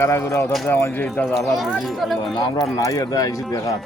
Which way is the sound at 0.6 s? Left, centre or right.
Left.